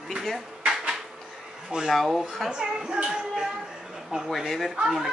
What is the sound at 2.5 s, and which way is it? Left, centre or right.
Speech, centre.